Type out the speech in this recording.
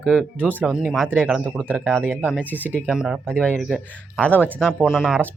ஜூஸில் வந்து நீ மாத்திரையை கலந்து கொடுத்துருக்க, அது எல்லாமே சிசிடிவி கேமரா பதிவாகிருக்கு. அதை வச்சு தான் இப்போ நான் அரெஸ்ட்.